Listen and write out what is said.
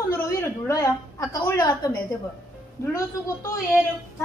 손으로 위로 눌러요. 아까 올려왔던 매듭을 눌러주고 또 얘를.